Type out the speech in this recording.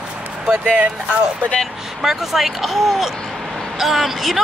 But then Mark was like, oh, you know.